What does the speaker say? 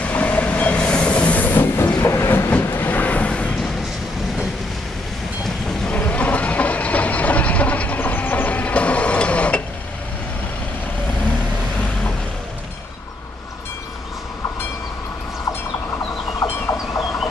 (no speech)